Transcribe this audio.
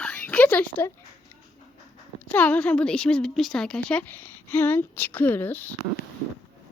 Arkadaşlar. Tamam, zaten burada işimiz bitmişti arkadaşlar. Hemen çıkıyoruz.